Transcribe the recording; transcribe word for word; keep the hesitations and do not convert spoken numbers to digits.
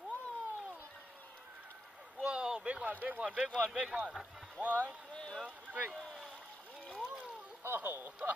Whoa, big one, big one, big one, big one. One, two, three. Oh.